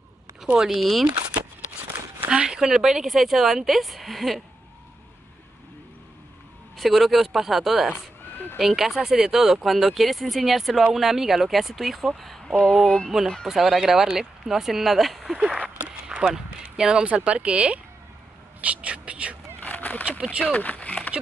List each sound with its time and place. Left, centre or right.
0.4 s speech: centre
0.7 s speech: centre
2.2 s speech: centre
6.8 s speech: centre
12.8 s speech: centre
13.5 s speech: centre
16.3 s speech: centre
17.1 s speech: right
19.6 s a sound: left
20.1 s speech: right
20.5 s speech: left